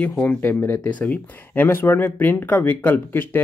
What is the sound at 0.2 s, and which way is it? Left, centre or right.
Speech, left.